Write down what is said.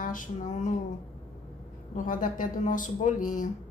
Não no rodapé do nosso bolinho.